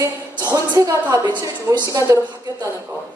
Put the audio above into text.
전체가 다 매출 좋은 시간대로 바뀌었다는 거.